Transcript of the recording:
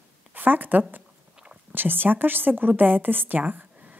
Фактът, че сякаш се гордеете с тях,